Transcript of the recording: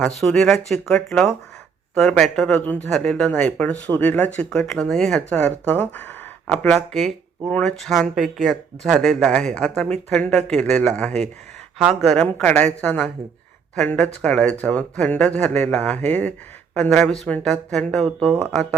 सुरीला चिकटलं तर बॅटर अजून झालेलं नाही, पण सुरीला चिकटलं नाही ह्याचा अर्थ आपला केक पूर्ण छानपैकी झालेला आहे. आता मी थंड केलेला आहे. हा गरम काढायचा नाही, थंडच काढायचा. मग थंड झालेला आहे, 15-20 मिनटात थंड होतो. आता.